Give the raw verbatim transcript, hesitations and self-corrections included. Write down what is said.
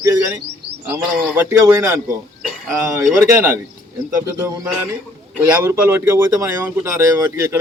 కానీ ఆ, మనం వట్టిగా పోయినా అనుకో, ఆ, ఎవరికైనా అది ఎంత పెద్ద ఉన్నా కానీ ఓ యాభై రూపాయలు వట్టిగా పోతే మనం ఏమనుకుంటాం, అరే వట్టిగా ఎక్కడ.